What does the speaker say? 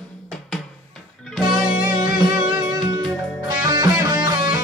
(no speech)